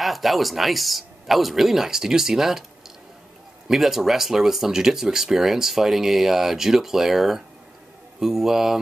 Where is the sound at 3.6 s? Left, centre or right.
Centre.